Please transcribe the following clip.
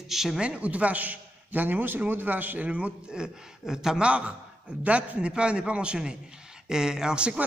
Shemen ou Dvash. Dernier mot, c'est le mot Dvash. Et le mot Tamar, date, n'est pas mentionné. Et alors, c'est quoi?